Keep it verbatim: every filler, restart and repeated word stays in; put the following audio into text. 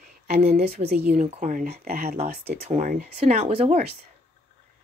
And then this was a unicorn that had lost its horn. So now it was a horse.